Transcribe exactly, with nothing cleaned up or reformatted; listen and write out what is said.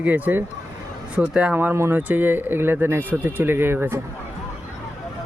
গেছে শোতে, আমার মনে হচ্ছে যে এগুলাতে নেই, শোতে চলে গিয়ে গেছে।